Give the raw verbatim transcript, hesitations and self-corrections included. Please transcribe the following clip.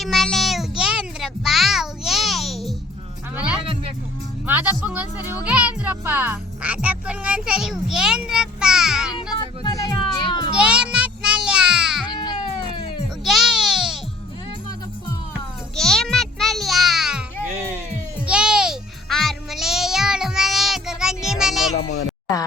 ಮಲೆ ಉಗೇಂದ್ರಪ್ಪ ಉಗೇ. ಆಮೇಲೆ ಮಾದಪ್ಪಂಗೊಂದ್ಸರಿ ಉಗೇಂದ್ರಪ್ಪ. ಮಾದಪ್ಪನ್ಗೊಂದ್ಸರಿ ಉಗೇಂದ್ರಪ್ಪ. ಉಗೇ ಮತ್ಮಲ್ಯ ಉಗೇ ಉಗೇ ಮತ್ಮಲ್ಯ ಉಗೇ. ಆರು ಮಲೆ ಏಳು ಮಲೆ ಗುರುಗಂಜಿ ಮಲೆ.